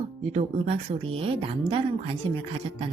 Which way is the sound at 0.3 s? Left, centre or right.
Right.